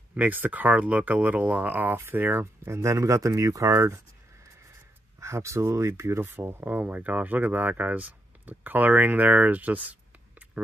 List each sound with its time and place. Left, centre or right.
0.1 s speech: right
5.2 s speech: right; by 9.9 s centre